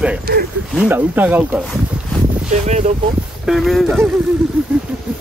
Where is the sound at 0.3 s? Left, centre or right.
Right.